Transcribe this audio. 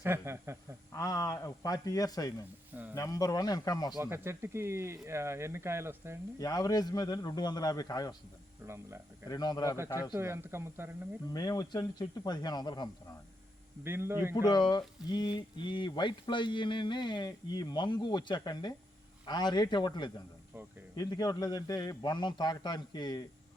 40 years అయిందండి. Number 1 income వస్తుంది. ఒక చెట్టుకి ఎన్ని కాయలు వస్తాయండి? యావరేజ్ మీద 250 కాయ వస్తుంది. 250. 250 కాయ వస్తుంది. చెట్టు ఎంత అమ్ముతారండి మీరు? మేము వచ్చండి చెట్టు 1500కి అమ్ముతున్నామండి. దీనిలో ఇప్పుడు ఈ వైట్ ఫ్లై ఈ మంగు వచ్చాకండి ఆ రేట్ ఇవ్వట్లేదండి. ఎందుకు ఇవ్వట్లేదంటే బొండం తాగటానికి.